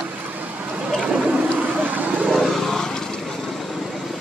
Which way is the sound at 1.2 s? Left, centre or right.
Right.